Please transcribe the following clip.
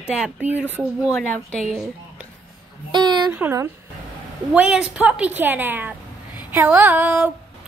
That beautiful wood out there. And hold on. Where's PuppyCat at? Hello?